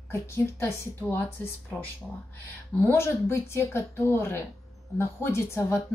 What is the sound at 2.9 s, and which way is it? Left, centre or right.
Speech, left.